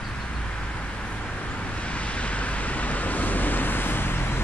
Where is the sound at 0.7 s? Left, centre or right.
Centre.